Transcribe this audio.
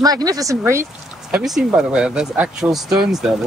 Magnificent wreath. Have you seen, by the way, there's actual stones there?